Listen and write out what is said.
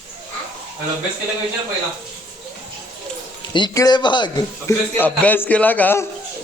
अभ्यास केला का विचार पहिला. इकडे बघ. अभ्यास केला? अभ्यास केला का?